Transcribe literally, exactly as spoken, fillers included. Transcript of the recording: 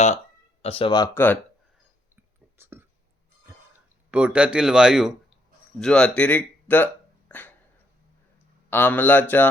असं वाकत पोटातील वायू जो अतिरिक्त आम्लाच्या.